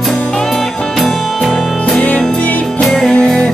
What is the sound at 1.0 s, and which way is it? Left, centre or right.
Music, centre.